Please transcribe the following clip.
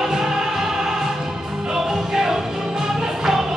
No busques un culpable, solo.